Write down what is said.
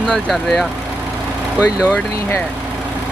نال چل رہیا، کوئی لوڈ نہیں ہے۔